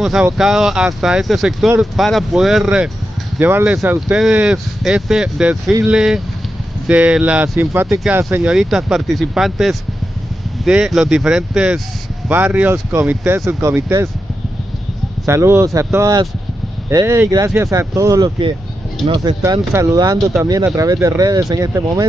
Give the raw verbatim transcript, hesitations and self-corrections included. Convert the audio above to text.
Hemos abocado hasta este sector para poder llevarles a ustedes este desfile de las simpáticas señoritas participantes de los diferentes barrios, comités, subcomités. Saludos a todas. Hey, gracias a todos los que nos están saludando también a través de redes en este momento.